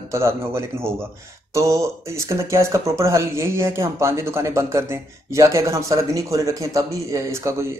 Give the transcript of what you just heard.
तादाद में होगा, लेकिन होगा। तो इसके अंदर क्या इसका प्रॉपर हल यही है कि हम 5 बजे दुकानें बंद कर दें, या कि अगर हम सारा दिन ही खोले रखें तब भी इसका कोई?